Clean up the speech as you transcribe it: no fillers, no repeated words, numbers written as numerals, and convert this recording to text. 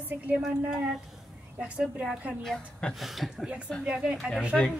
کەسێک لێمان نایەت، یەکسەر براکەم یەت، یەکسەر براکەم ئەگەر شەڕ.